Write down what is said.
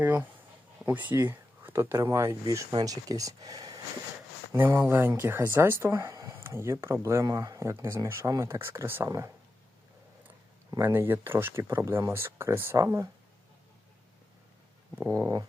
Усі, хто тримають більш-менш якесь немаленьке хазяйство, є проблема як не з мишами, так з крисами. У мене є трошки проблема з крисами, бо